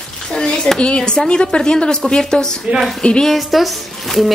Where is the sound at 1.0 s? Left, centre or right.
Centre.